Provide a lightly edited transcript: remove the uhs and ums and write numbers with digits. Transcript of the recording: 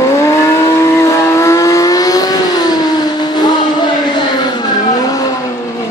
Last 30 seconds now.